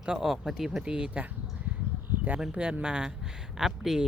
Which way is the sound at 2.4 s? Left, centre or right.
Centre.